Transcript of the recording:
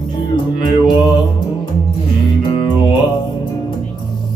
You may wonder why.